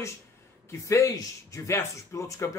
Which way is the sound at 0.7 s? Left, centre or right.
Left.